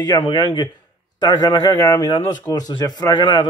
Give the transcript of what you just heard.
Dimentichiamo che anche Taka Nakagami l'anno scorso si è fraganato.